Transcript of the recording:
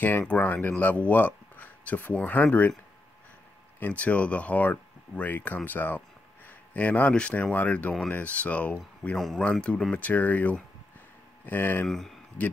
Can't grind and level up to 400 until the hard raid comes out. And I understand why they're doing this, so we don't run through the material and get